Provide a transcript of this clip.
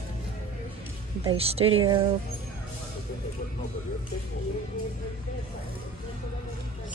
Bay Studio.